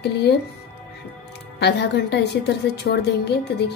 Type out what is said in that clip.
के लिए आधा घंटा इसी तरह से छोड़ देंगे। तो देखिए।